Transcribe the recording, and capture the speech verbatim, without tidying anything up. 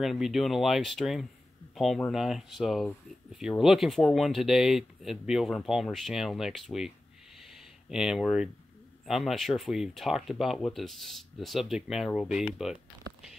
Going to be doing a live stream, Palmer and I. So if you were looking for one today, it'd be over in Palmer's channel next week. And we're, I'm not sure if we've talked about what this the subject matter will be, but.